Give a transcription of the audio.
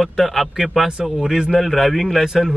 वक्त आपके पास original driving licence.